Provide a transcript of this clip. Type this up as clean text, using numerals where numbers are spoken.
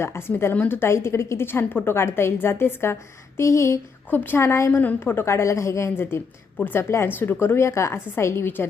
अस्मिताला म्हणतो, ताई, तिकडे किती छान फोटो काढता येईल, जातेस का? तीही खूप छान आहे म्हणून फोटो काढायला घाईघाईन जाते. पुढचा प्लॅन सुरू करूया का, असं सायली विचारते.